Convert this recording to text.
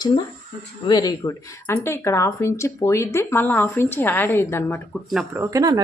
వచ్చిందా? Very good. అంటే ఇక్కడ హాఫ్ ఇంచ్ పోయిద్ది, మళ్ళీ half inch add అయ్యిద్ది అనమాట కుట్టినప్పుడు. ఓకేనా?